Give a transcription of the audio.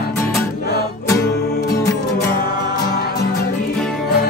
Love, ooh, I believe.